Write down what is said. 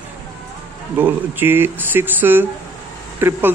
2 J 6 triple.